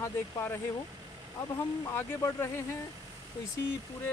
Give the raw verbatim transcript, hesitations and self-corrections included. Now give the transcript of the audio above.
देख पा रहे हो। अब हम आगे बढ़ रहे हैं तो इसी पूरे।